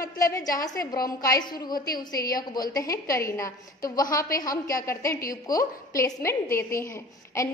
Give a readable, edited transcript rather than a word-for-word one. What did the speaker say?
मतलब है जहां से ब्रोंकाई शुरू होती है उस एरिया को बोलते हैं करीना। तो वहां पे हम क्या करते हैं, ट्यूब को प्लेसमेंट देते हैं। एंड।